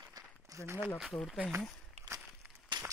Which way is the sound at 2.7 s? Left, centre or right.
Right.